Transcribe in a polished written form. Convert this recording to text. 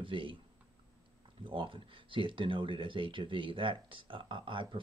V. You often see it denoted as H of V. That I